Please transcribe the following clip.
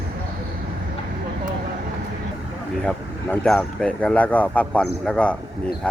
นี่ครับ หลังจากเตะกันแล้วก็พักผ่อนแล้วก็นี่